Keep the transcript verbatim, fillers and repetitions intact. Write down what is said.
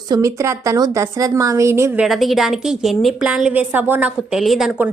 సుమిత్ర అత్తను దశరథ మామయ్యని విడదీయడానికి ఎన్ని ప్లాన్లు వేశావో నాకు తెలియదు అనుకుంటున్నా.